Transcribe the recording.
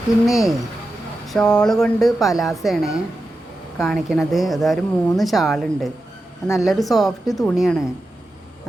പിന്നെ ഷോള് കൊണ്ട് പലാസയാണേ കാണിക്കണത്. അതൊരു 3 ഷാളുണ്ട്. നല്ലൊരു സോഫ്റ്റ് തുണിയാണ്.